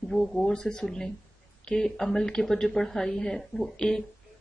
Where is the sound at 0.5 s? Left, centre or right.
Left.